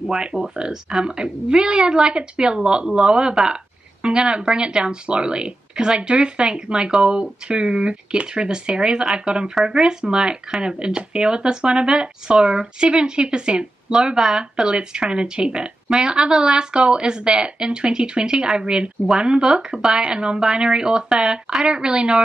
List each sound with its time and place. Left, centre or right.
0.1 s speech: right